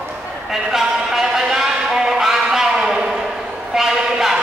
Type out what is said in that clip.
En kak kaipaiahn oh ahnla oh koahiekla.